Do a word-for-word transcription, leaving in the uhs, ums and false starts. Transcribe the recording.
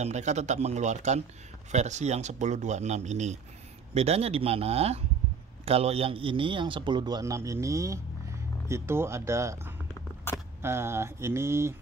Dan mereka tetap mengeluarkan versi yang sepuluh dua puluh enam ini. Bedanya di mana? Kalau yang ini, yang sepuluh dua puluh enam ini itu ada, uh, ini.